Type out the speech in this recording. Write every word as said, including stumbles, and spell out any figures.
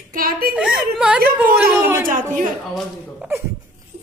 काटेंगे मत बोलो, मचाती है। आवाज नहीं करो।